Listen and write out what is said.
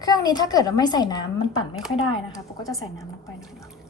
เครื่องนี้ถ้าเกิดเราไม่ใส่น้ำมันปั่นไม่ค่อยได้นะคะปูก็จะใส่น้ำลงไปหน่อยเนาะ